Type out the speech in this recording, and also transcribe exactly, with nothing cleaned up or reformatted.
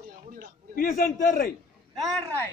P S N third raid. Third raid.